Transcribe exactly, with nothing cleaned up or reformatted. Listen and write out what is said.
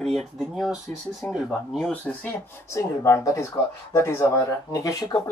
Create the new C C single bond, new C C single bond. That is called, that is our Negishi coupling.